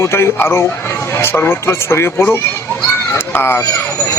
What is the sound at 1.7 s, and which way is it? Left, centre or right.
Speech, left.